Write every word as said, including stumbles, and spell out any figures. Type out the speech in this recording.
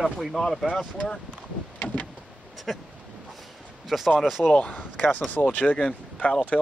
Definitely not a bass lure. Just on this little, casting this little jig and paddle tail.